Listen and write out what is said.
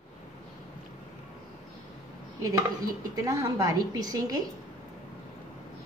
ये देखिए, ये इतना हम बारीक पीसेंगे।